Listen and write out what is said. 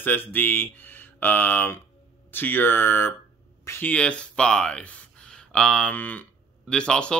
SSD to your PS5. This also